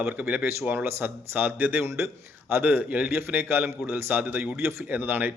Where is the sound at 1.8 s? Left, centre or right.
Right.